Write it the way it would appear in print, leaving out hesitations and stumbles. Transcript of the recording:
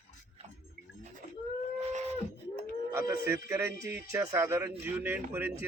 आता शेतकऱ्यांची इच्छा साधारण जून एंडपर्यंतची.